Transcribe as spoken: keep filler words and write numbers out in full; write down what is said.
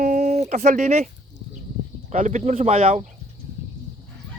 Kasal din eh. Kalipit mo na sumayaw.